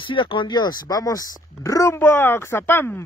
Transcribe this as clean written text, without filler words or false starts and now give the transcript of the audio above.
Con Dios, vamos rumbo a Oxapampa.